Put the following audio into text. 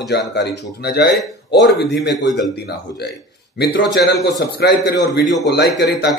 जानकारी छूट ना जाए और विधि में कोई गलती ना हो जाए। मित्रों, चैनल को सब्सक्राइब करें और वीडियो को लाइक करें ताकि।